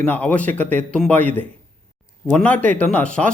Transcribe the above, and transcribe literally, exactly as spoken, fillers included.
ಅವಶ್ಯಕತೆ ತುಂಬ ಇದೆ. One not ಏಟನ್ನು.